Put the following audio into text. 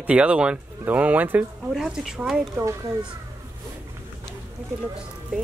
The other one, the one we went to? I would have to try it though, because it looks thin.